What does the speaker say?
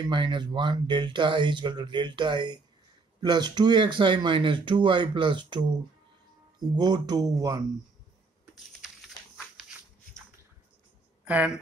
Minus 1 delta I is equal to delta I plus 2xi minus 2i plus 2 go to 1. And